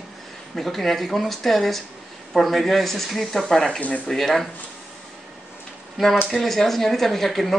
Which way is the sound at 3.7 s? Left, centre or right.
Left.